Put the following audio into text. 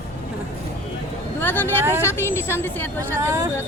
দুজন একই সাথে ইন্ডিশন দিছে, একই সাথে।